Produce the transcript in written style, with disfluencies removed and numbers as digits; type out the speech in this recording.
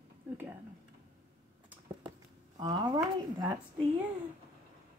Look at them. All right, that's the end.